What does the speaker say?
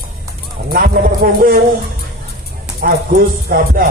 6 nomor punggung Agus Kabla.